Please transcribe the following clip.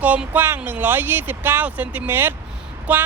กลมกว้าง 129 เซนติเมตรกว้าง